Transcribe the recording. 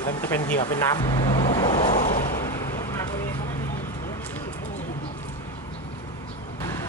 แล้วมันจะเป็นเหยื่อเป็นน้ำ